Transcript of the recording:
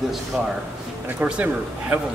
This car. And of course they were heavily